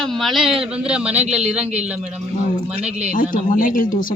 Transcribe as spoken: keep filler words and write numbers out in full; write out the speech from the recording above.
ಮಳೆ ಬಂದ್ರೆ ಮನೆಗಳಲ್ಲಿ ಇರಂಗೆ ಇಲ್ಲ ಮೇಡಮ್, ಮನೆಗಳೇ ಇಲ್ಲ. ಆಯ್ತು, ಮನೆಗಿಲ್ದು.